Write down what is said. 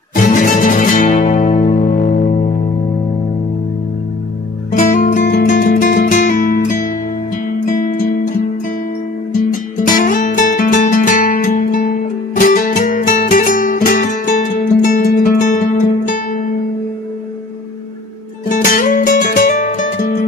(no speech)